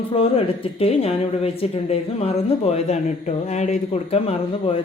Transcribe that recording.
Floor എടുത്തിട്ട് ഞാനിവിടെ വെച്ചിട്ടുണ്ടായിരുന്നു, മറന്നു പോയതാണ് കേട്ടോ. ആഡ് ചെയ്ത് കൊടുക്കാൻ മറന്നു പോയത്.